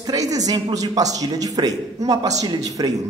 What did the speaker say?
Três exemplos de pastilha de freio. Uma pastilha de freio